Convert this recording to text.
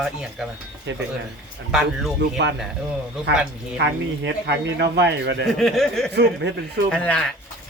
อีหยังกันล่ะ เฮ็ดเป็น เขาเอิ้น อัน ปั้นรูปเห็ดน่ะ เออ รูปปั้นเห็ด ทางนี้เห็ด ทางนี้หน่อไม้บ่ได้ ซุ่ม เฮ็ดเป็นซุ่ม อันละ